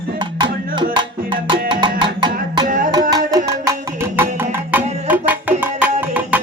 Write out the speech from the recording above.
பொண்ணு ரத்தினமே. தேரோடு வீதியில தெருப்பட்டேரோடியில.